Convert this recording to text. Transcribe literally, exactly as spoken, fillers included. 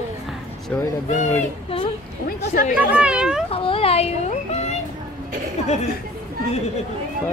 Show it. How old are you?